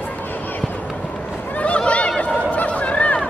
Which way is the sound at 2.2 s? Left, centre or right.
Left.